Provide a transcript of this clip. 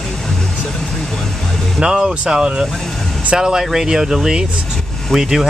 No satellite radio delete. We do